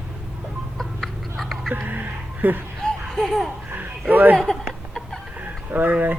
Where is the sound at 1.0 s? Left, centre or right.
Centre.